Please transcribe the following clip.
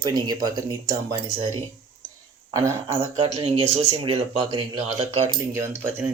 இப்போ நீங்கள் பார்க்குற நீதா அம்பானி சாரி. ஆனால் அதை காட்டிலும் நீங்கள் சோசியல் மீடியாவில் பார்க்குறீங்களோ அதை காட்டிலும் இங்கே வந்து பார்த்தீங்கன்னா.